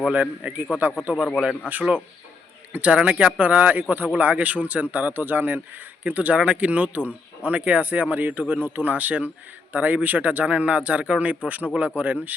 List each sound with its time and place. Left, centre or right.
0.1 s speech: right
2.7 s speech: right